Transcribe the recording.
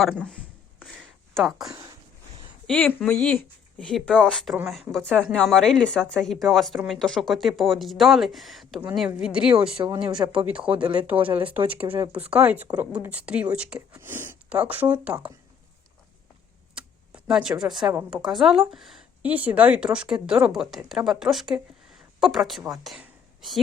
Гарно. Так. І мої гіпеаструми, бо це не амариліс, а це гіпеаструми. То, що коти поод'їдали, то вони в відрі ось вони вже повідходили теж, листочки вже випускають, скоро будуть стрілочки. Так що так. Наче вже все вам показала. І сідаю трошки до роботи. Треба трошки попрацювати.